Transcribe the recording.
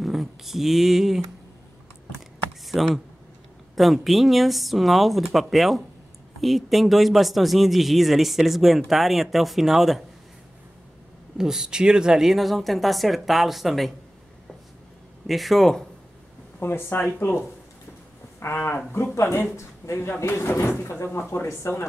Aqui são tampinhas, um alvo de papel e tem dois bastãozinhos de giz ali. Se eles aguentarem até o final dos tiros ali, nós vamos tentar acertá-los também. Deixa eu começar aí pelo agrupamento. Daí eu já vejo também se tem que fazer alguma correção na